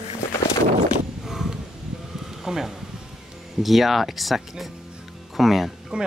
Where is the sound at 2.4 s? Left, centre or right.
Centre.